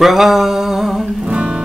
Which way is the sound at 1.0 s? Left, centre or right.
Right.